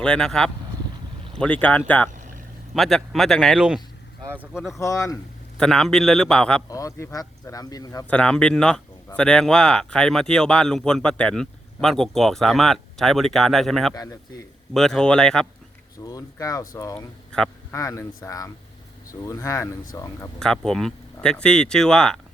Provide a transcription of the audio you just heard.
เลยนะครับ บริการจากมาจากไหนลุง สกลนคร สนามบินเลยหรือเปล่าครับ อ๋อที่พักสนามบินครับ สนามบินเนาะ ผมครับ แสดงว่าใครมาเที่ยวบ้านลุงพลป้าแตนบ้านกกอกสามารถใช้บริการได้ใช่ไหมครับ การแท็กซี่ เบอร์โทรอะไรครับ 092 ครับ 513 0512 ครับผม ครับผมแท็กซี่ชื่อว่า